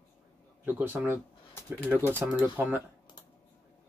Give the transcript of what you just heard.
Le goal, ça me le prend.